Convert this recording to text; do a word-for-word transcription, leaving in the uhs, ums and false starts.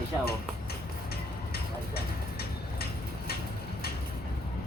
Siya oh. Siya.